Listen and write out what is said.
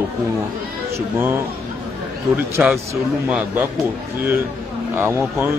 Òkú wọn, ṣùgbọ́n torí Charles Olúmọ Àgbákò tí àwọn kan.